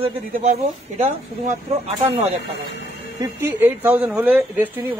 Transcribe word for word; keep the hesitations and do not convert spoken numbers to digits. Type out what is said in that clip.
দিতে পারবো এটা শুধুমাত্র আটান্ন হাজার টাকা, fifty eight thousand হলে ডেস্টিনি।